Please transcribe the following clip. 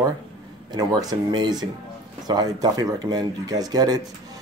And it works amazing. So I definitely recommend you guys get it.